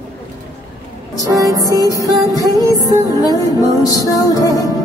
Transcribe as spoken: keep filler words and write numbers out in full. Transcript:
再次發起心裏無數的。